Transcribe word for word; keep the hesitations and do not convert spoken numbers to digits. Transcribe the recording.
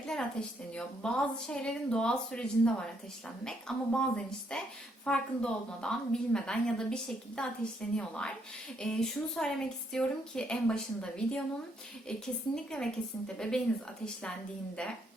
Ateşleniyor. Bazı şeylerin doğal sürecinde var ateşlenmek ama bazen işte farkında olmadan, bilmeden ya da bir şekilde ateşleniyorlar. E, şunu söylemek istiyorum ki en başında videonun e, kesinlikle ve kesinlikle bebeğiniz ateşlendiğinde